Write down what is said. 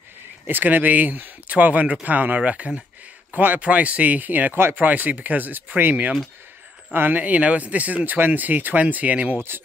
It's going to be £1,200, I reckon. Quite a pricey, you know, quite pricey because it's premium. And, you know, this isn't 2020 anymore.